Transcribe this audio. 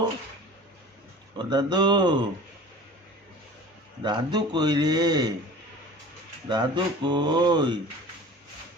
ও দাদু, দাদু কই রে? দাদু কই?